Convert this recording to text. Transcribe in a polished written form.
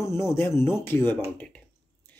Don't know, they have no clue about it.